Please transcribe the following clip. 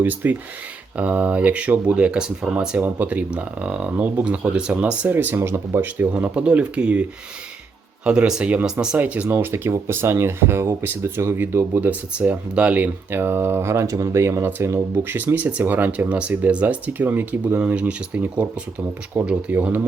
Відповісти, якщо буде якась інформація вам потрібна. Ноутбук знаходиться в нас в сервісі, можна побачити його на Подолі в Києві. Адреса є в нас на сайті, знову ж таки в описі до цього відео буде все це. Далі гарантію ми надаємо на цей ноутбук 6 місяців. Гарантія в нас йде за стікером, який буде на нижній частині корпусу, тому пошкоджувати його не можна.